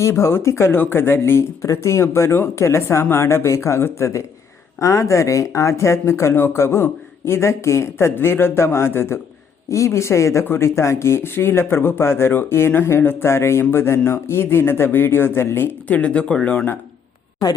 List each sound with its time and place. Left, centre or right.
0.0 s speech: left
1.6 s speech: left
15.9 s speech: left